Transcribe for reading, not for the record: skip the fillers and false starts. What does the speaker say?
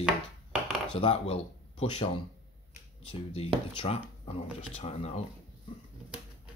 So that will push on to the trap, and I'll just tighten that up.